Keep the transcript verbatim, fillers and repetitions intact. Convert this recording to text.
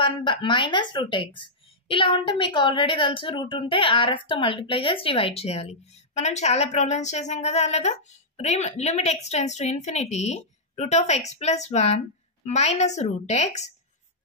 One minus root x. ఇలా ఉంటే మీకు ఆల్రెడీ తెలుసు, రూట్ ఉంటే ఆర్ఎఫ్తో మల్టిప్లై చేసి డివైడ్ చేయాలి. మనం చాలా ప్రాబ్లమ్స్ చేసాం కదా అలాగా. Limit x tends to infinity root of x plus one minus root x.